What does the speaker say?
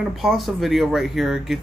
I'm going to pause the video right here, get